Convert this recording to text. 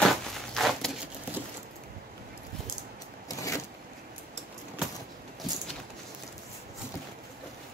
(no speech)